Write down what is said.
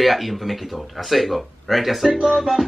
You aim to make it out. I say it go. Right here, so.